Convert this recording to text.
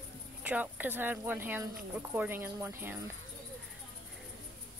Dropped because I had one hand recording and one hand.